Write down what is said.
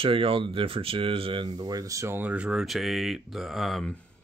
Show you all the differences and the way the cylinders rotate, the